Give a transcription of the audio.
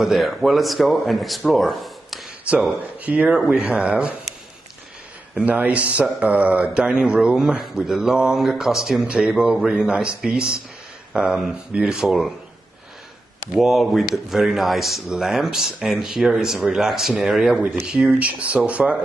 There. Well, let's go and explore. So here we have a nice dining room with a long costume table, really nice piece, beautiful wall with very nice lamps, and here is a relaxing area with a huge sofa.